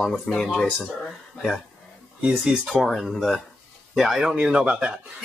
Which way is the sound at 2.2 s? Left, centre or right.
Centre.